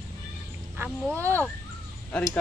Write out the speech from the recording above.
Ambo. Ari.